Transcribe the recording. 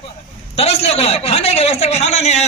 तरस लोग है, खाने के वास्ते खाना नहीं आया।